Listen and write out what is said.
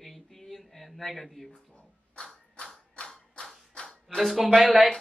18, and negative 12. Let's combine like